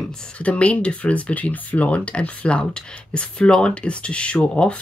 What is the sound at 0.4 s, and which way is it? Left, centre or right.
Speech, left.